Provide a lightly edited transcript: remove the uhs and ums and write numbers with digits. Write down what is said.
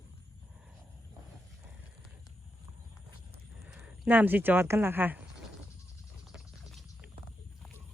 น้ำสิจอดกันล่ะค่ะ